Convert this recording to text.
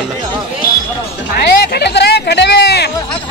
आए खड़े रे खड़े में।